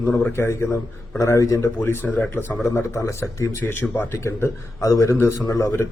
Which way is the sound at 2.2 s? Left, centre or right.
Left.